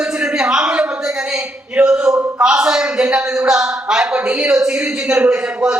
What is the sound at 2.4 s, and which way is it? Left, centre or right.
A man's voice, centre.